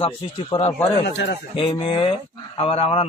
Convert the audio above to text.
চাপ সৃষ্টি করার পরে এই মেয়ে আবার আমরা।